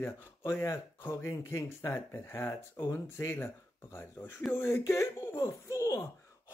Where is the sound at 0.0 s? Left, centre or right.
Left.